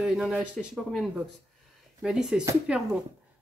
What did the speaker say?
Il en a acheté je sais pas combien de box. Il m'a dit c'est super bon.